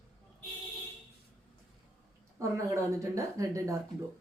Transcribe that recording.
ഒരെണ്ണം കൂടെ വന്നിട്ടുണ്ട്, red dark blue.